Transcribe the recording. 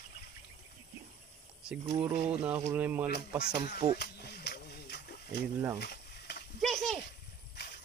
Siguro nakahuli na yung mga lampas 10. Ayun lang. Jesse!